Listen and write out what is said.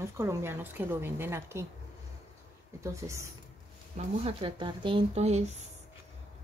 Colombianos que lo venden aquí. Entonces vamos a tratar de entonces.